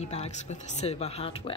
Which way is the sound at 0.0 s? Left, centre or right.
Left.